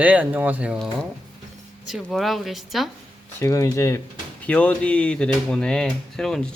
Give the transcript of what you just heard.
네, 안녕하세요. 지금 뭘 하고 계시죠? 지금 이제 비어디 드래곤의 새로운